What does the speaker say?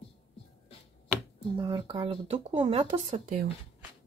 Na ir ką lipdukų metas atėjo.